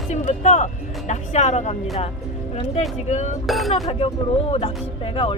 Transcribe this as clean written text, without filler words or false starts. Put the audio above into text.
아침부터 낚시하러 갑니다. 그런데 지금 코로나 가격으로 낚싯배가